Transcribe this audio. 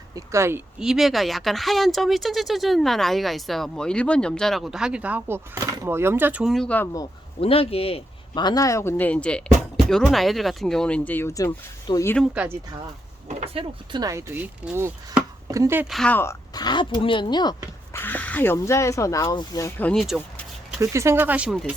그러니까 입에가 약간 하얀 점이 짠짠짠짠 난 아이가 있어요. 뭐 일본 염자라고도 하기도 하고 뭐 염자 종류가 뭐 워낙에 많아요. 근데 이제 요런 아이들 같은 경우는 이제 요즘 또 이름까지 다 뭐 새로 붙은 아이도 있고, 근데 다 보면요, 다 염자에서 나온 그냥 변이종, 그렇게 생각하시면 되세요.